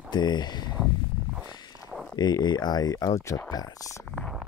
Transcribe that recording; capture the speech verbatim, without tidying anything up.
The A A I Ultra Pass.